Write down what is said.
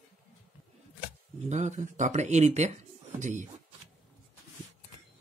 બરાબર? તો આપણે એ રીતે જઈએ.